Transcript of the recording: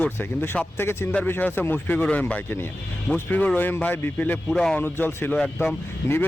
করছে। কিন্তু সব থেকে চিন্তার বিষয় হচ্ছে মুশফিকুর রহিম ভাইকে নিয়ে। মুশফিকুর রহিম ভাই বিপিএলে পুরো অনুজ্জ্বল ছিল, একদম নিভে।